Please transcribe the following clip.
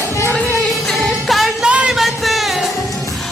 கண்ணாய் வந்து.